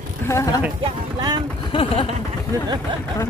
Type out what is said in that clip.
Kiăng jơlan.